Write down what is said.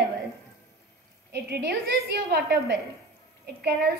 Level. It reduces your water bill. It can also